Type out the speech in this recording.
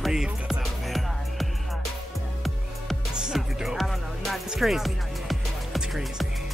Reef that's out there. It's super dope. It's crazy. It's crazy.